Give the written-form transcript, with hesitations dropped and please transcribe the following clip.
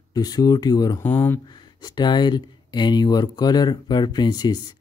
to suit your home style and your color preferences.